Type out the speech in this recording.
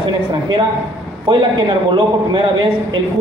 Extranjera fue la que enarboló por primera vez el